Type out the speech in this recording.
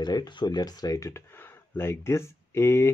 Right, so let's write it like this: A.